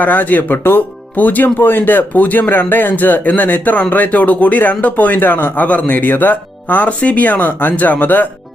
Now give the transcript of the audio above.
പരാജയപ്പെട്ടു. 0.025 എന്ന net run റേറ്റോടുകൂടി 2 പോയിന്റാണ് അവർ നേടിയത്. RCB ആണ് അഞ്ചാമത്.